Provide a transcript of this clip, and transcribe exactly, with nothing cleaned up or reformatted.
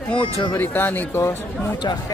Muchos británicos, mucha gente.